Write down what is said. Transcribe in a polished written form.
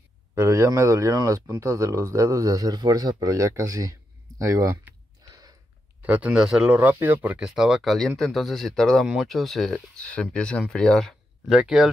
Pero ya me dolieron las puntas de los dedos de hacer fuerza, pero ya casi. Ahí va. Traten de hacerlo rápido porque estaba caliente, entonces si tarda mucho se empieza a enfriar. Ya que al